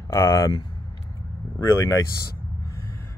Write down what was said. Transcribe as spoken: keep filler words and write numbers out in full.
Um, really nice.